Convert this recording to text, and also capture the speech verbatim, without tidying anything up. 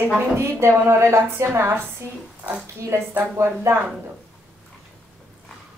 E quindi devono relazionarsi a chi le sta guardando.